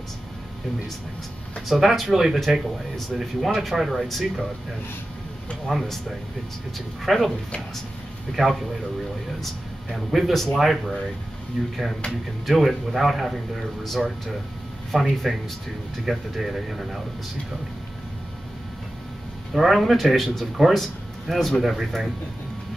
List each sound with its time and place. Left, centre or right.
1.7 s speech: centre
5.7 s speech: centre
7.1 s speech: centre
8.4 s speech: centre
9.9 s speech: centre
14.9 s speech: centre
19.5 s speech: centre